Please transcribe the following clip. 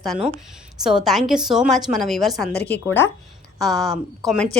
So thank you so much మన viewers అందరికీ కూడా. కామెంట్.